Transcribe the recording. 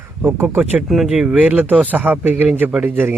ఒక్కొక్క చెట్టు నుంచి వేర్లతో సహా పెకిలించబడి జరిగింది.